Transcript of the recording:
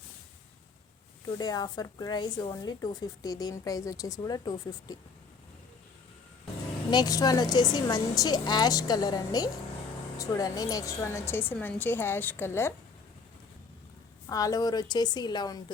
Today offer price only 250. దీని price వచ్చేసి కూడా 250. నెక్స్ట్ వన్ వచ్చేసి మంచి యాష్ కలర్ అండి. చూడండి, నెక్స్ట్ వన్ వచ్చేసి మంచి ash colour. All over వచ్చేసి ఇలా ఉంటుంది.